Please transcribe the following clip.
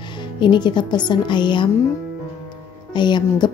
Ini kita pesan ayam.